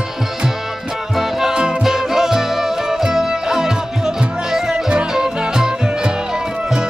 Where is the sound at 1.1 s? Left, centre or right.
Centre.